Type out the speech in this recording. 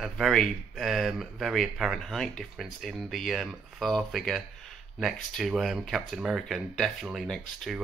A very, very apparent height difference in the Thor figure next to Captain America, and definitely next to